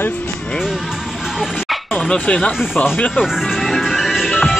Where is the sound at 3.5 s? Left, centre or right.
Centre.